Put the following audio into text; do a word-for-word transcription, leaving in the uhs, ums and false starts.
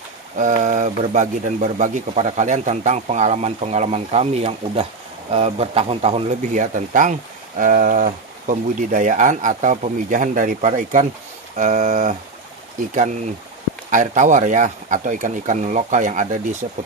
eh, berbagi dan berbagi kepada kalian tentang pengalaman-pengalaman kami yang udah eh, bertahun-tahun lebih ya tentang eh, pembudidayaan atau pemijahan daripada ikan eh, ikan air tawar ya, atau ikan-ikan lokal yang ada di seputar.